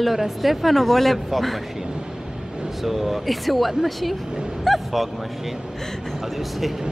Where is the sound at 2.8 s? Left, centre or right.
Centre.